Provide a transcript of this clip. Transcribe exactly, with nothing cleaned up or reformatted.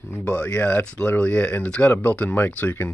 But yeah, that's literally it. And it's got a built-in mic so you can